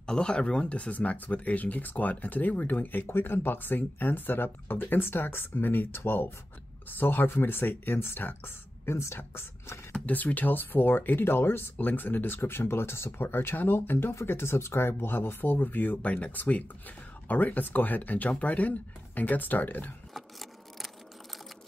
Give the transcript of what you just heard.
Aloha everyone, this is Max with Asian Geek Squad, and today we're doing a quick unboxing and setup of the Instax Mini 12. So hard for me to say Instax. Instax. This retails for $80, links in the description below to support our channel, and don't forget to subscribe, we'll have a full review by next week. Alright, let's go ahead and jump right in and get started.